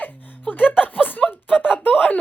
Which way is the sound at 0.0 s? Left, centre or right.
Left.